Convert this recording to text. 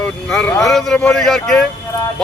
నరేంద్ర మోడీ గారికి.